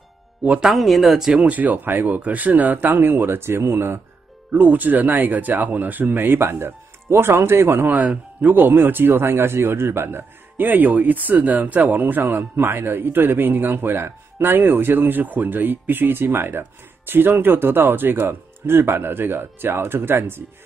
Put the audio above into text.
我当年的节目其实有拍过，可是呢，当年我的节目呢录制的那一个家伙呢是美版的。我手上这一款的话呢，如果我没有记错，它应该是一个日版的。因为有一次呢，在网络上呢买了一堆的变形金刚回来，那因为有一些东西是混着必须一起买的，其中就得到了这个日版的这个战机。